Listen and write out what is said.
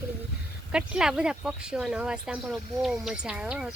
કેટલા બધા પક્ષીઓનો અવાજ સાંભળવો બહુ મજા આવે.